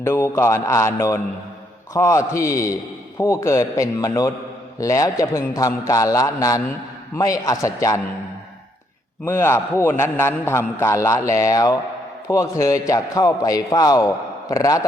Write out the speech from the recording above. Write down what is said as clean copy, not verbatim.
ดูก่อนอานนท์ข้อที่ผู้เกิดเป็นมนุษย์แล้วจะพึงทำกาละนั้นไม่อัศจรรย์ เมื่อผู้นั้นๆทำกาละแล้ว พวกเธอจะเข้าไปเฝ้าพระต